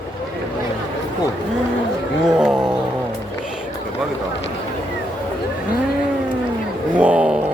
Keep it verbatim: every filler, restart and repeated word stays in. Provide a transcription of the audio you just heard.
오, 우와, 씨, 대박이다. 우와.